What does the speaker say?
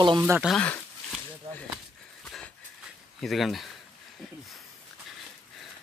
ఉందట. ఇదిగండి.